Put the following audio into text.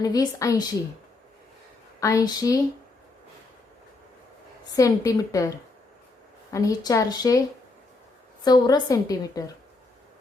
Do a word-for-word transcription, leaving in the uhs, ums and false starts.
आणि वीस ऐंशी, ऐंशी सेंटीमीटर आणि ही चारशे चौरस सेंटीमीटर.